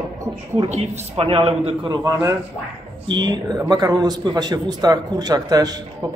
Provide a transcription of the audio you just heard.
Kurki wspaniale udekorowane i makaron rozpływa się w ustach, kurczak też. Po